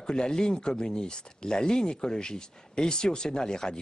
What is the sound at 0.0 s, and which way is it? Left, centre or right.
A man's voice, centre.